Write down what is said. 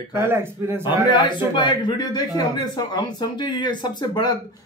पहला एक्सपीरियंस। हमने आज सुबह एक वीडियो देखी, हम समझे ये सबसे बड़ा।